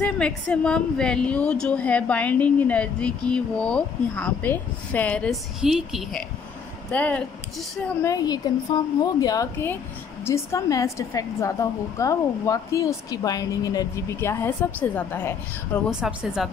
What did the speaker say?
Maximum value जो है binding energy की वो यहाँ पे फेरस ही की है, जिससे हमें ये कंफर्म हो गया कि जिसका मास डिफेक्ट ज़्यादा होगा वो वाकई उसकी बाइंडिंग एनर्जी भी क्या है, सबसे ज़्यादा है और वो सबसे ज़्यादा।